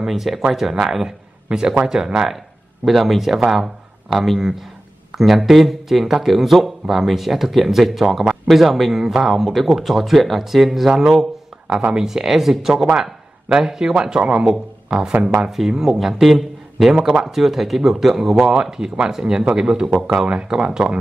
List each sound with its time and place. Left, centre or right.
0.0 s speech: centre
18.5 s speech: centre